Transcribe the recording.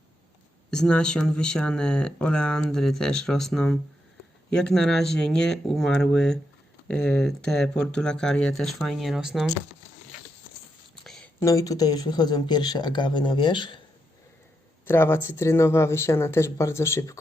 Z nasion wysiane oleandry też rosną. Jak na razie nie umarły. Te portulakarie też fajnie rosną. No i tutaj już wychodzą pierwsze agawy na wierzch. Trawa cytrynowa wysiana też bardzo szybko.